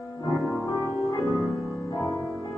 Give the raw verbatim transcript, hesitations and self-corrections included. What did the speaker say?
(no speech)